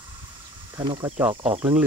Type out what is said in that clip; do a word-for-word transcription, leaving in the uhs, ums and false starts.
ถ้านกกระจอกออกเหลือง